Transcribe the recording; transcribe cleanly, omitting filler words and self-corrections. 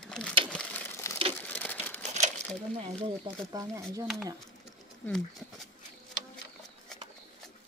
Để cho mẹ rồi ta ba mẹ cho nó nhỉ. Ừ.